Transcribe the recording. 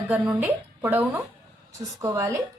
దగ్గర నుండి పొడవును చూసుకోవాలి.